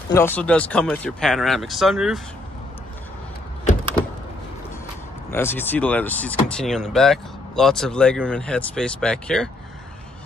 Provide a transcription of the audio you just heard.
It also does come with your panoramic sunroof. As you can see, the leather seats continue in the back. Lots of legroom and headspace back here.